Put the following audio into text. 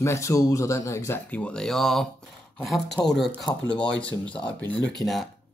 Metals, I don't know exactly what they are. I have told her a couple of items that I've been looking at.